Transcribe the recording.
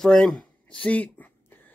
Frame, seat.